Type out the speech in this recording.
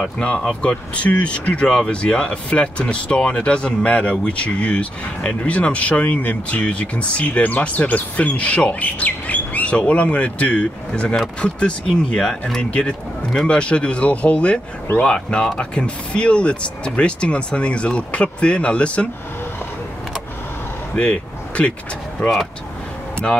Now I've got two screwdrivers here, a flat and a star, and it doesn't matter which you use. And the reason I'm showing them to you is you can see they must have a thin shaft. So all I'm going to do is I'm going to put this in here and then get it. Remember I showed there was a little hole there? Right, now I can feel it's resting on something. There's a little clip there. Now listen. There, clicked. Right. Now